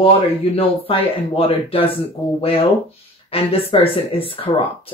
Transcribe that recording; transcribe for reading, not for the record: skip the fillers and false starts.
Water, you know, fire and water doesn't go well. And this person is corrupt.